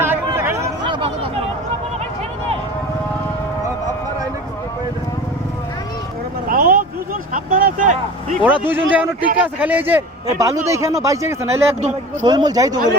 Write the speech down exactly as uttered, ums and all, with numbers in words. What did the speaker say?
ওরা দুইজন যে ঠিক আছে, খালি এই যে বালু দেখে বাইচে গেছে, নাইলে একদম শরীর যাইতো।